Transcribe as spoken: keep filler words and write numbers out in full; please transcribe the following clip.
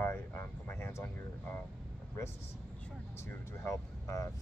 I um, put my hands on your uh, wrists Sure. to, to help uh,